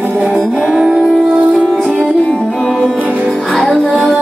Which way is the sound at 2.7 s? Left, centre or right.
Centre.